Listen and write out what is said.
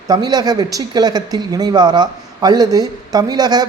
தமிழக வெற்றிக் கழகத்தில் இணைவாரா அல்லது தமிழக.